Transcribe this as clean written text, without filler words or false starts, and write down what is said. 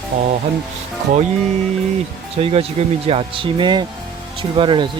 한 거의 저희가 지금 이제 아침에 출발을 해서.